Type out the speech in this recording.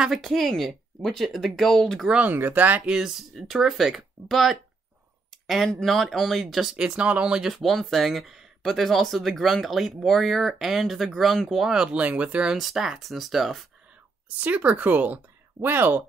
Have a king, which the gold Grung, that is terrific. But, and not only just, it's not only just one thing, but there's also the Grung Elite Warrior and the Grung Wildling with their own stats and stuff. Super cool. Well,